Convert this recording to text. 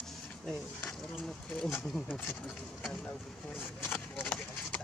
នេះរំនៅឃើញនៅពីក្មេង។